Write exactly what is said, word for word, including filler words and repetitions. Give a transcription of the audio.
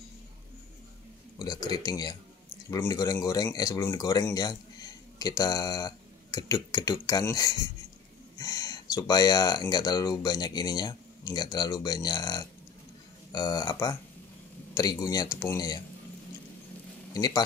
Udah keriting ya. Sebelum digoreng-goreng, eh sebelum digoreng ya, kita geduk-gedukan supaya nggak terlalu banyak ininya, nggak terlalu banyak eh, apa terigunya, tepungnya ya. Ini pas.